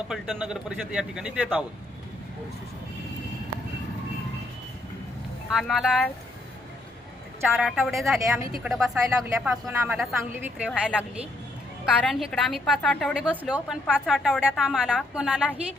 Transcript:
फलटण नगर परिषद या ठिकाणी देत आहोत. आम्हाला 4 आठवडे झाले आम्ही तिकडं बसायला लागल्यापासून आम्हाला चांगली विक्री व्हायला लागली, कारण इकडं आम्ही 5 आठवडे बसलो, पण 5 आठवड्यात आम्हाला कोणालाही.